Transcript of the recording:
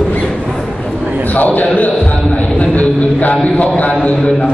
เขาจะเลือกทางไหนนั่นคือการวิเคราะห์การเมืองโดยนำ